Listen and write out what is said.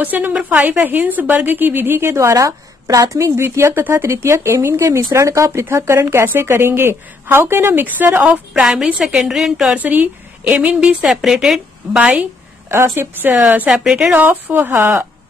Question number 5 है, Hinsberg की विधि के द्वारा प्राथमिक, द्वितीयक तथा तृतीयक एमीन के मिश्रण का पृथक्करण कैसे करेंगे? How can a mixture of primary, secondary and tertiary amine be separated of